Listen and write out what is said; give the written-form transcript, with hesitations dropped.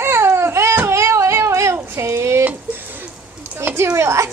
Ew, ew, ew, ew, ew, Kate. You do realize.